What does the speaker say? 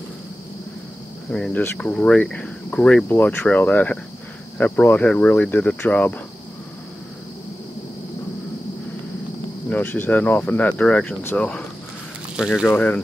I mean, just great, great blood trail. That broadhead really did the job. You know, she's heading off in that direction, so we're gonna go ahead and